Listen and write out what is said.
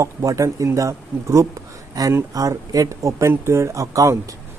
Button in the group and are yet open to your account.